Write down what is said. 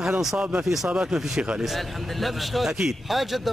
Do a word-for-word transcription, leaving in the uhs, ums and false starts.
حدا انصاب، ما في إصابات، ما في شيء خالص. الحمد لله. ما فيش. أكيد. حاجة.